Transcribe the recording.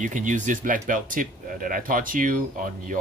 You can use this black belt tip that I taught you on your